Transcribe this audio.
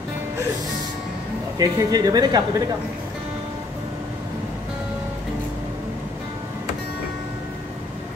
โอเคเดี๋ยวไม่ได้กลับเดี๋ยวไม่ได้กลับ